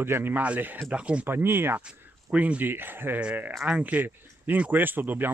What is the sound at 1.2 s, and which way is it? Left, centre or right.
Speech, right.